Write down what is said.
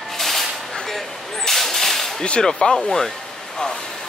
You should have found one. Oh.